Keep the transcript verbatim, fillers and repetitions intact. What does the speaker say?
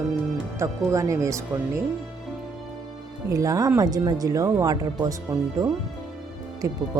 తక్కువగానే వేసుకోండి. ఇలా మధ్య మధ్యలో వాటర్ పోసుకుంటూ తిప్పుకో.